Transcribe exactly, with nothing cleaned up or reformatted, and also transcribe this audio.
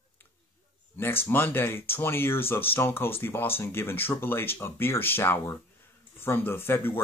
Next Monday, twenty years of Stone Cold Steve Austin giving Triple H a beer shower from the February.